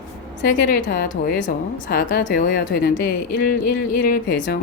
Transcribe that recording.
세 개를 다 더해서 4가 되어야 되는데 1, 1, 1을 배정.